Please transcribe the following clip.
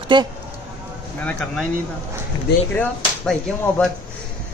मैंने करना ही नहीं था। देख रहे हो भाई की मोहब्बत।